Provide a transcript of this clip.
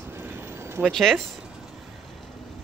Which is?